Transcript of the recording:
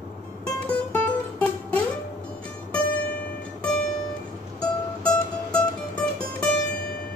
(no speech)